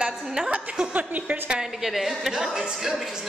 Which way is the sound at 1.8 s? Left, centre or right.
Centre.